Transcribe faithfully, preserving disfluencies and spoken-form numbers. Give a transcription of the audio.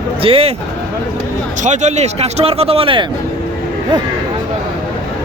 যে ছয়চল্লিশ। কাস্টমার কত বলে?